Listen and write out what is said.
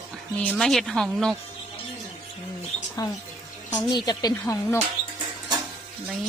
นี่มาเฮ็ดห้องนก ห้องนี้จะเป็นห้องนก นี่